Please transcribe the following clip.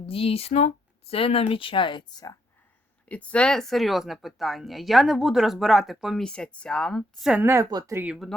Дійсно, це намічається. І це серйозне питання. Я не буду розбирати по місяцям, це не потрібно.